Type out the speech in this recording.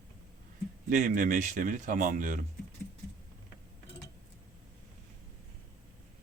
Lehimleme işlemini tamamlıyorum.